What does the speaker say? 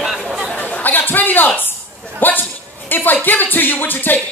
I got $20. Watch me. If I give it to you, would you take it?